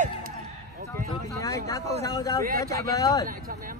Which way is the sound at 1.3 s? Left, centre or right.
Centre.